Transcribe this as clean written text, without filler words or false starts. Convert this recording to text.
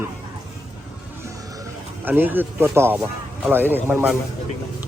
อันนี้คือตัวต่อป่ะอร่อยนี่มันๆ